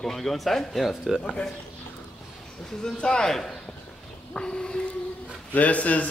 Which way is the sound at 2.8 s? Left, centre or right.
Centre.